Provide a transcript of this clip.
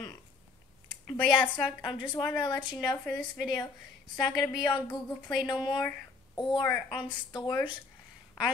But yeah, it's not. I'm just wanting to let you know for this video, it's not gonna be on Google Play no more or on stores.